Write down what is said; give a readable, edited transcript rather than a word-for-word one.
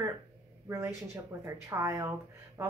Relationship with our child, but